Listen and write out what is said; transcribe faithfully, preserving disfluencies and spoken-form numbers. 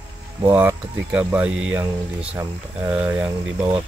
Bahwa ketika bayi yang disam, eh, yang dibawa.